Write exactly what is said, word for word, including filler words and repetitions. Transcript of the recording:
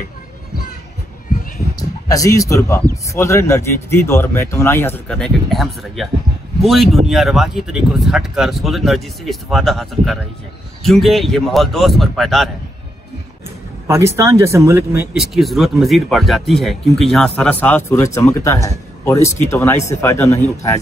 अजीज़ तुलबा, solar energy जदीद दौर में तवानाई हासिल करने का एक अहम ज़रिया है। पूरी दुनिया रवायती तरीक़ों से हटकर सोलर एनर्जी से इस्तिफ़ादा हासिल कर रही है, क्योंकि ये माहौल दोस्त और पायदार है। पाकिस्तान जैसे मुल्क में इसकी ज़रूरत मज़ीद बढ़ जाती है, क्योंकि यहाँ सारा साल सूरज चमकता है और इसकी तवानाई से फ़ायदा नहीं उठाया।